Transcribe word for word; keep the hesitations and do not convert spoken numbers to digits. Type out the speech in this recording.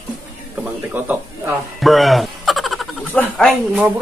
Kembang teh kotok. Ah. Geus lah, aing mau.